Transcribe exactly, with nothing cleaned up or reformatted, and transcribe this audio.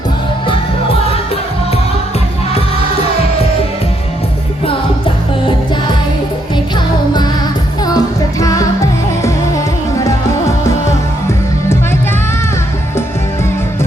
พร้อมจะเปิดใจให้เข้ามาน้องจะทาแป้งรอ ไปจ้า